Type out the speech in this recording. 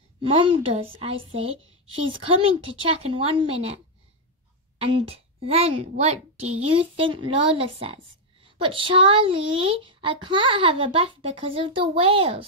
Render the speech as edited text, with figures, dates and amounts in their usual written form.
Mum does, I say. She's coming to check in 1 minute. And then what do you think Lola says? But Charlie, I can't have a bath because of the whales.